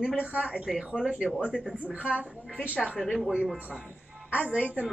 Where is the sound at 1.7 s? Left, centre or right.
Right.